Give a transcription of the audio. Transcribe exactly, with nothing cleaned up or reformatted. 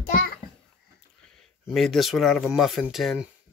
Made this one out of a muffin tin.